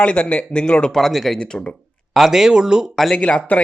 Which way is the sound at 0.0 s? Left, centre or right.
Left.